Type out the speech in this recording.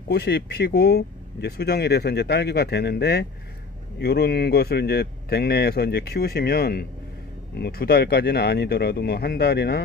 꽃이 피고 이제 수정이 돼서 이제 딸기가 되는데, 요런 것을 이제 댁내에서 이제 키우시면 뭐 두 달까지는 아니더라도 뭐 한 달이나.